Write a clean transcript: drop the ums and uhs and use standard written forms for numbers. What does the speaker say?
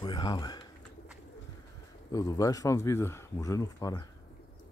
Pojechały. Tu weszłam, widzę murzynów parę.